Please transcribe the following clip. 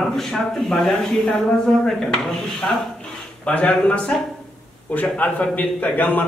Bu shartni bajarish yetarli va zarur ekan. Mana bu shart bajarilmasa, o'sha alfa, beta, gamma.